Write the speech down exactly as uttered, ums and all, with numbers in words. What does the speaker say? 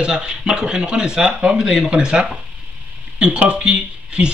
Marka waxay noqonaysaa laba mid ayay noqonaysaa in qofkii.